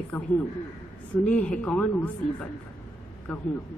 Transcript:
कहूँ, सुने है कौन मुसीबत कहूँ।